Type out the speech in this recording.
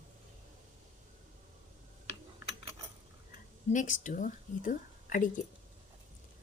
Next ಇದು ಅಡಿಗೆ.